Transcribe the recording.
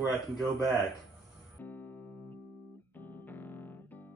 Where I can go back.